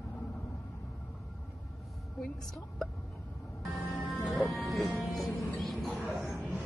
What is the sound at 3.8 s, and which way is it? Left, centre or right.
Music, centre.